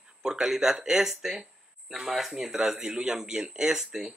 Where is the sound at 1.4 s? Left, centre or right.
Centre.